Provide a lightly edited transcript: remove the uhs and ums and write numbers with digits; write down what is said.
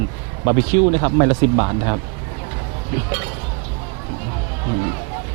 บาร์บีคิวนะครับไม้ละ10 บาทนะครับ